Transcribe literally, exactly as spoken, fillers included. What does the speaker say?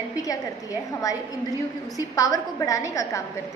NLP क्या करती है, हमारी इंद्रियों की उसी पावर को बढ़ाने का काम करती है।